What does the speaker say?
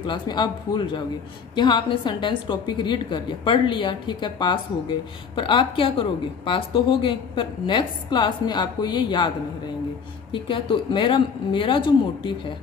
Class में आप भूल जाओगे कि हाँ आपने sentence topic read कर लिया, पढ़ लिया, ठीक है, पास हो गए, पर आप क्या करोगे, पास तो हो गए पर नेक्स्ट क्लास में आपको ये याद नहीं रहेंगे, ठीक है। तो मेरा जो मोटिव है।